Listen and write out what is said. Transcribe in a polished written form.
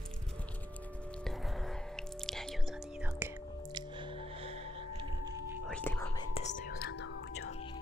Hay un sonido que últimamente estoy usando mucho.